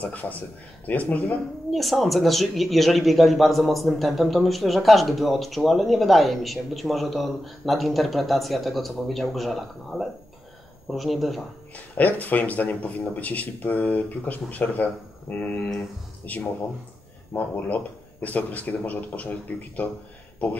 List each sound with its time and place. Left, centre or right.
0.0 s speech: left
1.7 s speech: centre
11.7 s speech: left
17.3 s speech: left